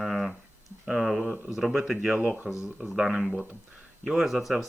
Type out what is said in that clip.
зробити діалог з даним ботом. І ось за це.